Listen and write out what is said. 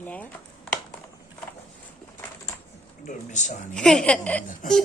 Dur bir saniye.